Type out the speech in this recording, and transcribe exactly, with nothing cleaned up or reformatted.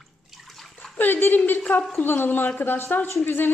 Böyle derin bir kap kullanalım arkadaşlar. Çünkü üzerine